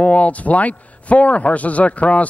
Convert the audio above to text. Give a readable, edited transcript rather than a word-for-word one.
Waltz Flight. Four horses across.